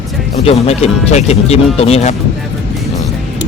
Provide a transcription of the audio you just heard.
ท่านผู้ชมให้เข็มใช้เข็มจิ้มตรงนี้ครับ